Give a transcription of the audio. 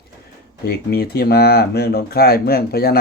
เลขมีที่มาเมืองหนองคายเมืองพญานาค